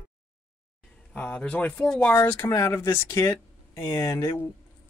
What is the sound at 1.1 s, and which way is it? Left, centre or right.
Speech, left.